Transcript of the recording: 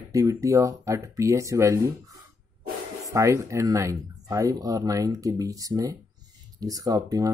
Activity of at pH value 5 and 9, 5 और 9 के बीच में इसका ऑप्टिमम।